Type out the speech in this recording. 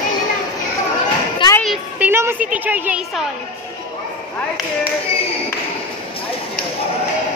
Kyle, tingnan mo si Teacher Jason. Hi, sir. Hi, sir.